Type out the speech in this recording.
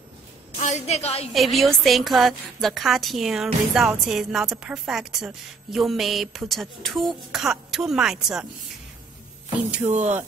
If you think the cutting result is not perfect, you may put two mats into.